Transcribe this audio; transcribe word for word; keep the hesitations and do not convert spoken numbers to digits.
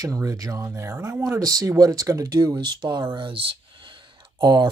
Ridge on there, and I wanted to see what it's gonna do as far as our